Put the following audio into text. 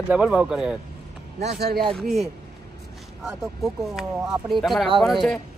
Double ભાવ કરે. ના સર, વ્યાજબી છે. આ તો કોક આપણે એક જ ભાવ તમારે આપવાનો છે?